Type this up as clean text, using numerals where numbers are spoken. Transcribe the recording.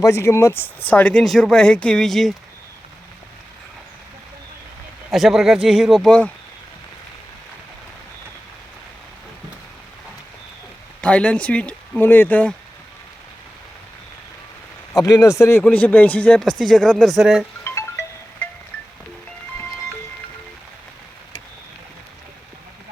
रोपाची किंमत 350 रुपये आहे केवीची. अशा प्रकारची ही रोपं. थायलंड स्वीट म्हणून येतं. आपली नर्सरी 1982ची आहे, 35 एकरात नर्सरी आहे.